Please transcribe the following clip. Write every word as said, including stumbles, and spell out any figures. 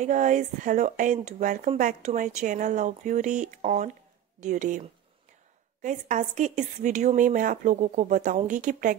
Guys, hello and welcome back to my channel Love Beauty on Duty. Guys, आज के इस video में मैं आप लोगों को बताऊंगी कि।